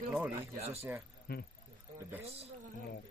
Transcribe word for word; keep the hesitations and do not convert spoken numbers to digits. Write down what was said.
Noli khususnya the best.